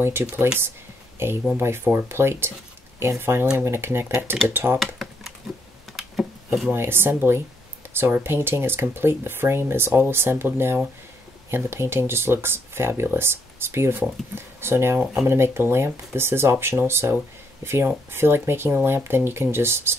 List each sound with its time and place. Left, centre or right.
0.0 s speech: right
4.7 s computer keyboard: centre
5.9 s a sound: centre
6.7 s speech: right